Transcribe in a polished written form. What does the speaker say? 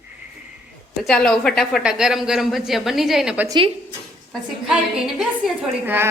તો ચાલો, ફટાફટ આ ગરમ ગરમ ભજીયા બની જાય ને પછી પછી ખાઈ પીને બેસીએ થોડીક. હા.